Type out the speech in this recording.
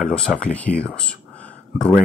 Los afligidos, ruega.